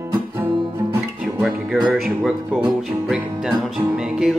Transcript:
She work it girl, she work the pole, she break it down, she make it.